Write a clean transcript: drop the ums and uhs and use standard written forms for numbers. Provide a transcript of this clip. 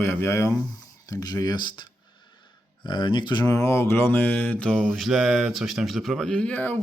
Pojawiają. Także jest. Niektórzy mówią, o glony to źle, coś tam źle prowadzi. Ja